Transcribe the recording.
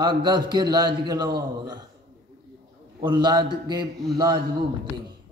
आगे उसके लाद के लवा होगा और लाद के लाद भुगतेगी।